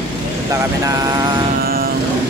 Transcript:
Punta kami ng